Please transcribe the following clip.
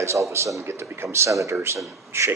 All of a sudden get to become senators and shake.